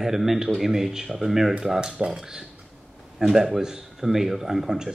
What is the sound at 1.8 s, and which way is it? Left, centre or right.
Speech, right.